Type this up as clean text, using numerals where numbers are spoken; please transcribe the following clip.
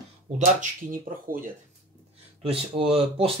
Ударчики не проходят. То есть после